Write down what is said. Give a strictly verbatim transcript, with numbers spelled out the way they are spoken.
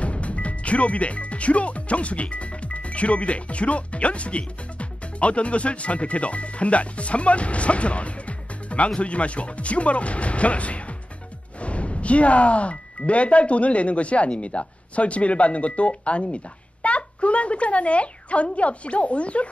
큐로비데 큐로 정수기, 큐로비데 큐로 연수기. 어떤 것을 선택해도 한 달 삼만 삼천 원. 망설이지 마시고 지금 바로 전화주세요. 이야, 매달 돈을 내는 것이 아닙니다. 설치비를 받는 것도 아닙니다. 딱 구만 구천 원에 전기 없이도 온수.